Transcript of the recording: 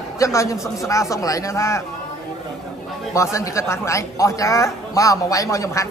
ចឹងក៏ខ្ញុំសុំស្នើសុំកន្លែងហ្នឹងថាបើសិនជាគិតថាខ្លួនឯងអស់ចាមកវាយមកខ្ញុំហាត់។